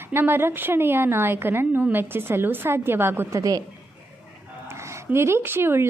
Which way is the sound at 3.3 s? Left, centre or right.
Right.